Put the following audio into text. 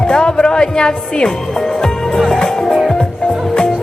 Доброго дня всім!